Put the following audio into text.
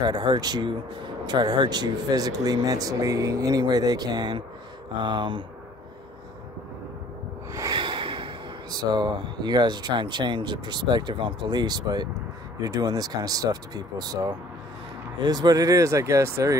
Try to hurt you physically, mentally, any way they can. So you guys are trying to change the perspective on police, but you're doing this kind of stuff to people. So it is what it is, I guess. There.